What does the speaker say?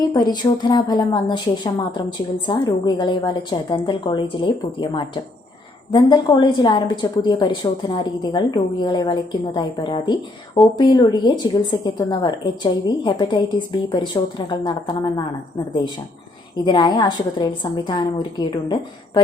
പരിശോധനാ ഫലം വന്ന ശേഷം മാത്രം ചികിത്സ. രോഗികളെ വലച്ച് ദന്തൽ കോളേജിലെ പുതിയ മാറ്റം. ദന്തൽ കോളേജിൽ ആരംഭിച്ച പുതിയ പരിശോധനാ രീതികൾ രോഗികളെ വലയ്ക്കുന്നതായി പരാതി. ഒപിയിലൊഴികെ ചികിത്സയ്ക്കെത്തുന്നവർ HIV, hepatitis B പരിശോധനകൾ നടത്തണമെന്നാണ് നിർദ്ദേശം. ഇതിനായി ആശുപത്രിയിൽ സംവിധാനം ഒരുക്കിയിട്ടുണ്ട്.